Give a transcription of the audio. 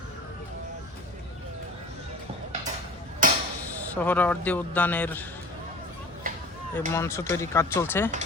সোহরাওয়ার্দী উদ্যানের এই মঞ্চ তৈরি কাজ চলছে।